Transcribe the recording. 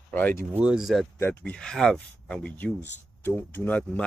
Right? The words that we have and we use do not